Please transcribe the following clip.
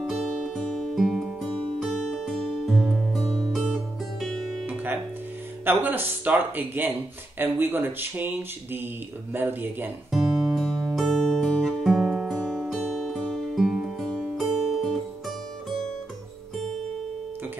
Okay. Now we're going to start again and we're going to change the melody again. Okay.